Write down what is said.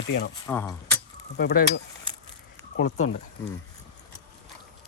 ചെയ്യണം. അപ്പോൾ ഇവിടെ ഒരു കൊളുത്തുണ്ട്.